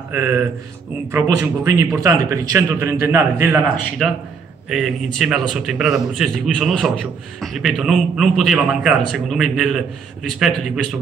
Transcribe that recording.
Proposi un convegno importante per il centro trentennale della nascita, insieme alla Sottoimpresa Abruzzese di cui sono socio. Ripeto, non poteva mancare, secondo me, nel rispetto di questo